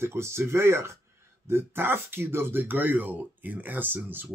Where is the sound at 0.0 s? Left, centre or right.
Right.